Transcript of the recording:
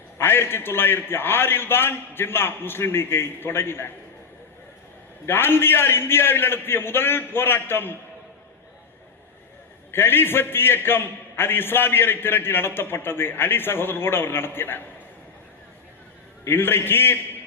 1906 தான் ஜின்னா முஸ்லிம் லீக்கை தொடங்கினார். காந்தியார் இந்தியாவில் நடத்திய முதல் போராட்டம் கலீஃபத் இயக்கம். அது இஸ்லாமியரை திரட்டி நடத்தப்பட்டது. அலி சகோதரரோடு அவர் நடத்தினார். இன்றைக்கு